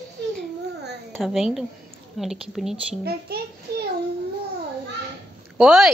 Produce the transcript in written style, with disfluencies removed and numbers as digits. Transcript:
Tá vendo? Olha que bonitinho. Oi!